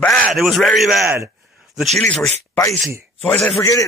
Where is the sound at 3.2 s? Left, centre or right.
Centre.